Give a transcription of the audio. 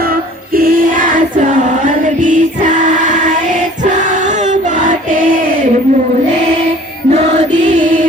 কি আঁচল বিছায়েছ বটের মূলে নদী।